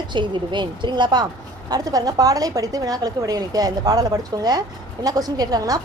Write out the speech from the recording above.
செய்திடுவேன். சரிங்களாப்பா? அடுத்து பாருங்க, பாடலை படித்து வினாக்களுக்கு விடையளிக்க. இந்த பாடலை படிச்சுக்கோங்க. என்ன கொஸ்டின் கேட்டிருக்காங்கன்னா,